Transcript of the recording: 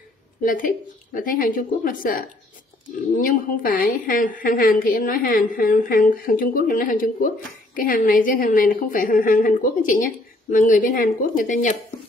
là thích và thấy hàng Trung Quốc là sợ. Nhưng mà không phải, hàng Hàn thì em nói Hàn, hàng Trung Quốc thì em nói hàng Trung Quốc. Cái hàng này, riêng hàng này là không phải hàng Hàn Quốc các chị nhé, mà người bên Hàn Quốc người ta nhập.